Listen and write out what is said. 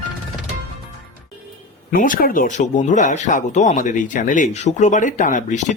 নমস্কার দর্শক বন্ধুরা, স্বাগত আমাদের এই চ্যানেলে। শুক্রবারের টানা বৃষ্টি।